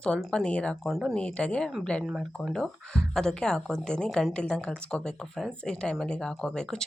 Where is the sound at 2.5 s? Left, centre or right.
Centre.